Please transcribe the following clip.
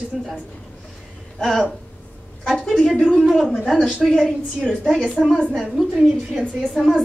Общественном транспорте. Откуда я беру нормы, да, на что я ориентируюсь, да, я сама знаю внутренние референции, я сама